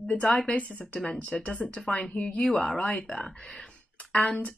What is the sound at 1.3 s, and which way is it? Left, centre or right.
Speech, left.